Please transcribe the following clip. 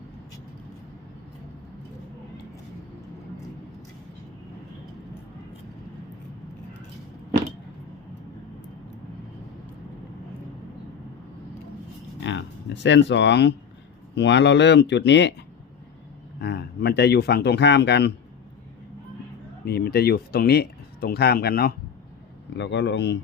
เส้นสอง หัวเราเริ่มจุดนี้ มันจะอยู่ฝั่งตรงข้ามกัน นี่มันจะอยู่ตรงนี้ตรงข้ามกันเนาะ เราก็ลง